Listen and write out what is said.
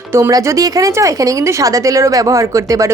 তোমরা যদি এখানে চাও এখানে কিন্তু সাদা তেলেরও ব্যবহার করতে পারো।